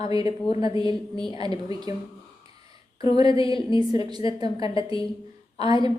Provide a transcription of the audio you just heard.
അവയുടെ പൂർണ്ണതയിൽ നീ അനുഭവിക്കും. ക്രൂരതയിൽ നീ സുരക്ഷിതത്വം കണ്ടെത്തി. ആരും